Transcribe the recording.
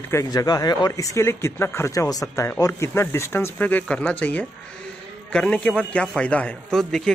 का एक जगह है और इसके लिए कितना खर्चा हो सकता है और कितना डिस्टेंस पे करना चाहिए, करने के बाद क्या फ़ायदा है। तो देखिए।